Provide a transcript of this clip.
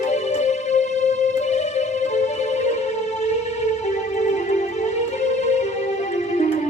(no speech)